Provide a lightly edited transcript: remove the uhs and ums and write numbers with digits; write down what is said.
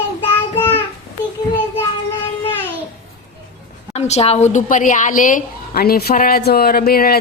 दादा तिकडे जाणार नाही. आमचे आहो दुपारी आले आणि फराळाचं बिराळाचं.